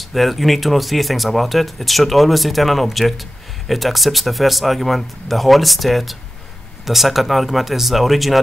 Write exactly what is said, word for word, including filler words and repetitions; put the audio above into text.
There, you need to know three things about it. It should always return an object. It accepts the first argument, the whole state. The second argument is the original.